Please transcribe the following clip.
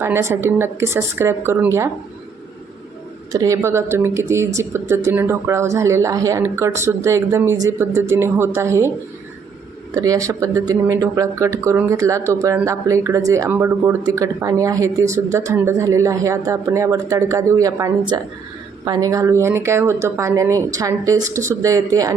पाहण्यासाठी नक्की सबस्क्राईब करून घ्या. तर हे बघा तुम्ही किती इझी पद्धतीने ढोकळा झालेला आहे आणि कटसुद्धा एकदम इझी पद्धतीने होत आहे. तर अशा पद्धतीने मी ढोकळा कट करून घेतला. तोपर्यंत आपल्या इकडं जे आंबट गोड तिखट पाणी आहे ते सुद्धा थंड झालेलं आहे. आता आपण यावर तडका देऊया, पाणीचा पाणी घालूया. आणि काय होतं, पाण्याने छान टेस्टसुद्धा येते. आणि